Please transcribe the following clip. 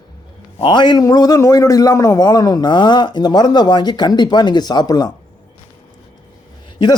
ஆயுள் முழுவதும் நோய் நொடி இல்லாமல் நம்ம வாழணும்னா இந்த மருந்தை வாங்கி கண்டிப்பாக நீங்கள் சாப்பிட்லாம். இதை.